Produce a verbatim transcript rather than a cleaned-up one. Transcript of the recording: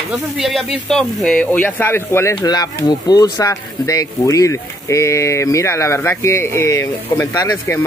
No sé si ya habías visto eh, o ya sabes cuál es la pupusa de Curil. Eh, mira, la verdad que eh, comentarles que